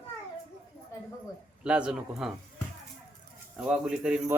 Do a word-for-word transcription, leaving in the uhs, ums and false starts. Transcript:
लाजू नको. हां, वाघुली करीन.